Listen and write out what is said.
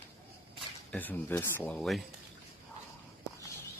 Isn't this lovely?